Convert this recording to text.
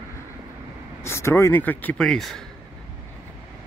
Стройный, как кипарис.